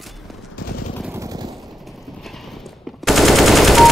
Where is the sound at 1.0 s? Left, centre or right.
Centre.